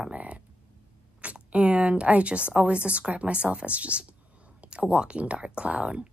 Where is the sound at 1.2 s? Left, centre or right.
Right.